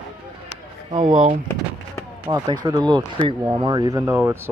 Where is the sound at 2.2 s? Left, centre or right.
Centre.